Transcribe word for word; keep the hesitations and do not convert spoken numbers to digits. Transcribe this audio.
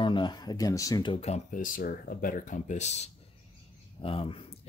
On a, again, a Suunto compass or a better compass. Um,